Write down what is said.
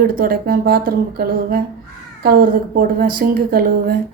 வீடு துடைப்பேன், பாத்ரூம் கழுவுவேன், கழுவுறதுக்கு போடுவேன், சிங்கு கழுவுவேன்.